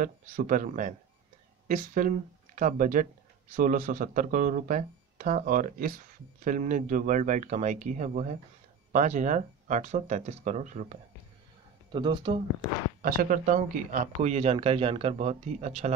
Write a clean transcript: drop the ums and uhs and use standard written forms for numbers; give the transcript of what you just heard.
Superman. इस film का budget 1670 crore रुपए था और इस फिल्म ने जो वर्ल्ड वाइड कमाई की है वो है 5833 करोड़ रुपए। तो दोस्तों, आशा करता हूँ कि आपको ये जानकारी जानकर बहुत ही अच्छा लगा।